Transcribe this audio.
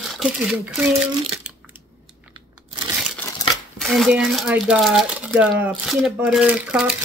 Cookies and cream. And then I got the peanut butter cup.